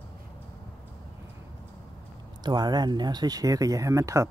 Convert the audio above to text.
Tua ren ne si che ke ye he me tha.